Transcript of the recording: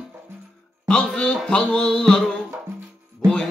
Og'zi polvonlaru.